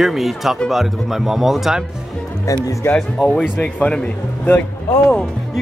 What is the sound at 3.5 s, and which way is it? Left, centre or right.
Speech, left.